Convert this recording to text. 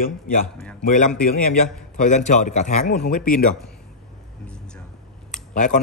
Nhỉ, 15 tiếng em nhá. Thời gian chờ thì cả tháng luôn không hết pin được. Đấy, con.